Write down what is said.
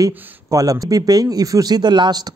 Columns be paying. If you see the last